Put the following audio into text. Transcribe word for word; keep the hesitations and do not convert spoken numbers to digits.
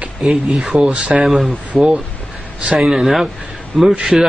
eighty-four seven four signing out. Much love.